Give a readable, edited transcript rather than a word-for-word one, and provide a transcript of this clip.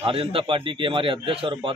Bharatiya Janata party के हमारे अध्यक्ष और।